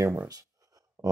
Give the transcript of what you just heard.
Cameras.